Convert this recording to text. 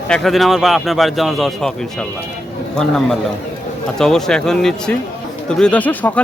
একটা দিন আমার আপনার বাড়িতে যাওয়ার শখ ইনশাল্লাহ। ফোন নাম্বার দাও। আচ্ছা, অবশ্যই এখন নিচ্ছি। তো প্রিয় দর্শক, সকাল।